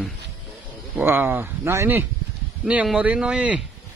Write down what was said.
Wah, nah ini yang Morino ini.